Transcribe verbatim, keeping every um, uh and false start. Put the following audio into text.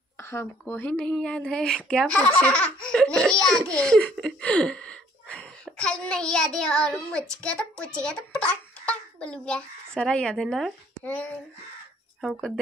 हमको ही नहीं याद है, क्या पूछे। नहीं याद है, खाली नहीं याद है। और मुझको तो पूछेगा तो पटाक पटाक बोलूंगा। सारा याद है ना? हाँ। हमको।